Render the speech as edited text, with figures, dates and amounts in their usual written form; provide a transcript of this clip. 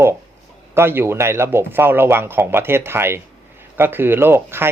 คก็อยู่ในระบบเฝ้าระวังของประเทศไทย ก็คือโรคไข้